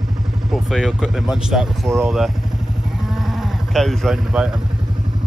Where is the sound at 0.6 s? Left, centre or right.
Centre.